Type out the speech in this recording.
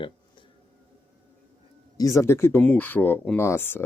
І завдяки тому, що у нас